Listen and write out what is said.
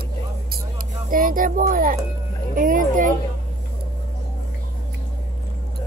Tiene tres bolas. Tiene tres.